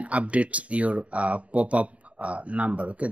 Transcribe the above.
Update your pop-up number. Okay.